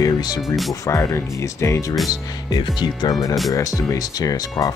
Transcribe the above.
Very cerebral fighter, and he is dangerous. If Keith Thurman underestimates Terence Crawford,